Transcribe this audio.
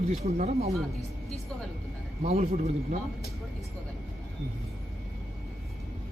తీసుకుంటున్నారా మామూలు? తీసుకోగలుగుతున్నారు. మామూలు ఫుడ్ కూడా తింటున్నారా? మామూలు ఫుడ్ కూడా తీసుకోగలుగుతున్నారు.